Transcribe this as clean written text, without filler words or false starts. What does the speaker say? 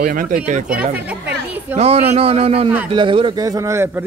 Obviamente hay que descongelarlo. Desperdicio. No, te le aseguro que eso no es desperdicio.